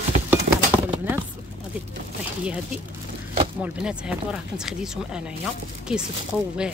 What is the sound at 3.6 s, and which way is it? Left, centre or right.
Speech, centre.